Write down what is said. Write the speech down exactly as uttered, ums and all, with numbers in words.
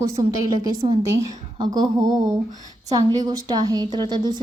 कुसुमताई लगेच म्हणते, अगं हो, चांगली गोष्ट आहे. तर आता दुसरी.